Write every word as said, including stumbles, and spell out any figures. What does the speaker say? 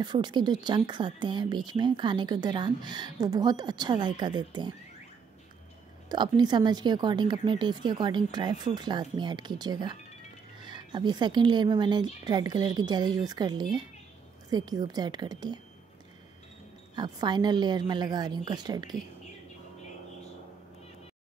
Fruits के जो chunks आते हैं बीच में खाने के दौरान, वो बहुत अच्छा जायका देते हैं। तो अपनी समझ के अकॉर्डिंग, अपने टेस्ट के according dry fruits लाजमी ऐड कीजिएगा। अब ये सेकंड लेयर में मैंने रेड कलर की जेली यूज़ कर ली है, उसके क्यूब्स ऐड कर दिए। अब फाइनल लेयर मैं लगा रही हूँ कस्टर्ड की।